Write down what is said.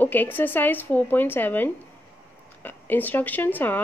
Okay, exercise 4.7. Instructions are: